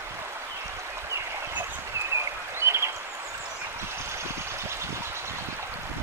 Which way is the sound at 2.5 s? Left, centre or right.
Right.